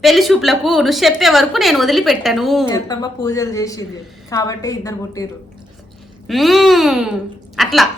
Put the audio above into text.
పెళ్లి చూపులకు నువ్వు చెప్పే వరకు నేను వదిలిపెట్టను. అత్తమ్మ పూజలు చేసింది కాబట్టి ఇద్దరు పుట్టిరు. అట్లా.